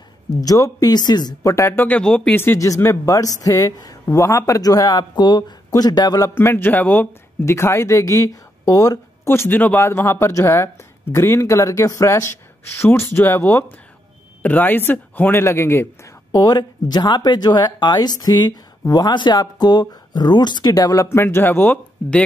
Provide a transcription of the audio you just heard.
जो pieces potato के वो पीसेस जिसमें बड्स थे वहां पर जो है आपको कुछ डेवलपमेंट जो है वो दिखाई देगी और कुछ दिनों बाद वहां पर जो है ग्रीन कलर के फ्रेश शूट्स जो है वो राइज होने लगेंगे। और जहां पे जो है आइस थी वहां से आपको रूट्स की डेवलपमेंट जो है वो देख।